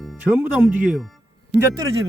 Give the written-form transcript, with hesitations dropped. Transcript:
전부 다 움직여요. 이제 떨어지면.